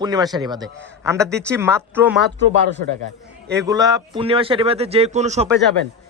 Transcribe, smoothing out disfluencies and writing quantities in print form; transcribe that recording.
পূর্ণিমা শাড়ি বাদে আমরা দিচ্ছি মাত্র মাত্র 1200 টাকায়। এগুলা পূর্ণিমা শাড়ি বাদে যে কোনো শপে যাবেন।